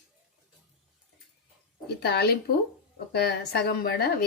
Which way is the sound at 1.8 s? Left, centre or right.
Left.